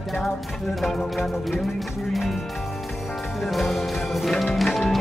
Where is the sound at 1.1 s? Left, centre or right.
Centre.